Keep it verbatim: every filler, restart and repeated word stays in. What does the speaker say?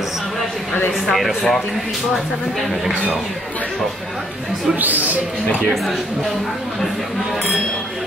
Are they stop Eight o'clock? accepting people at seven thirty? I think so. Oh. Oops. Thank you.